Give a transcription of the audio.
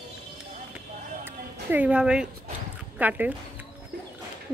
সেইভাবেই কাটে।